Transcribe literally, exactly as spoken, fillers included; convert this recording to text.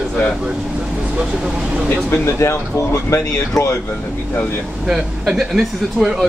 Uh, it's been the downfall of many a driver, let me tell you. Yeah, and, and this is a Toyota.